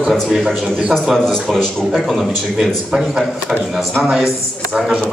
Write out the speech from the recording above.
Pracuje także od 15 lat w Zespole Szkół Ekonomicznych w Mielcu. Pani Halina znana jest z zaangażowania.